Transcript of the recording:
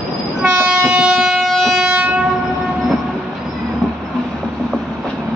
(no speech)